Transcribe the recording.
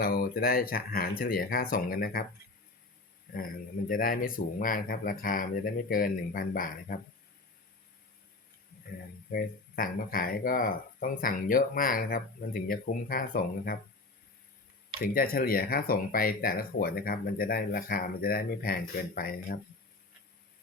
เราจะได้หารเฉลี่ยค่าส่งกันนะครับ มันจะได้ไม่สูงมากครับ ราคามันจะได้ไม่เกิน 1,000 บาทนะครับ เคยสั่งมาขายก็ต้องสั่งเยอะมากนะครับ มันถึงจะคุ้มค่าส่งนะครับ ถึงจะเฉลี่ยค่าส่งไปแต่ละขวดนะครับ มันจะได้ราคามันจะได้ไม่แพงเกินไปนะครับ